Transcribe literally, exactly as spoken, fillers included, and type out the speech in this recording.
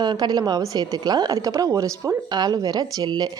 கடலை மாவு சேர்த்துக்கலாம். அதுக்கப்புறம் ஒரு spoon aloe vera gel.